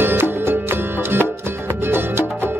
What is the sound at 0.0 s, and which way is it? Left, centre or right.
Music, right.